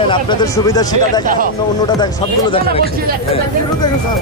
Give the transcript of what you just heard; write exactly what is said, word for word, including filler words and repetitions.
আপনাদের সুবিধা সেটা দেখেন, অন্যটা দেখেন, সবগুলো দেখেন।